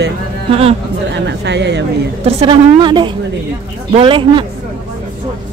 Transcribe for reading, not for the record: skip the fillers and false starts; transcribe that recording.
Untuk anak saya ya, Mi ya. Terserah Mak deh. Boleh, Mak.